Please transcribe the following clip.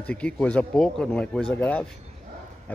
Aqui, coisa pouca, não é coisa grave.